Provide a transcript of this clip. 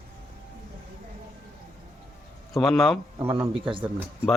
তোমার নাম? আমার নাম বিকাশ দেবনাথ।